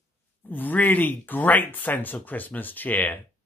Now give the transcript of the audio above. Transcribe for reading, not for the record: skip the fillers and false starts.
Really great sense of Christmas cheer.